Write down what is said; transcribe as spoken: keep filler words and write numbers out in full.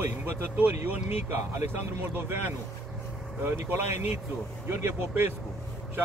Învățători Ion Mica, Alexandru Moldoveanu, Nicolae Nițu, Gheorghe Popescu. Și